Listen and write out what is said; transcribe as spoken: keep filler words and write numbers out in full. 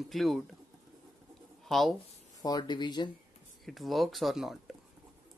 Include how for division it works or not.